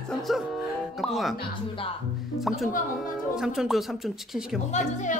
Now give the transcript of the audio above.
삼촌? 까꿍아. 주라. 삼촌 줘. 삼촌 치킨 시켜 먹게. 엄마 주세요.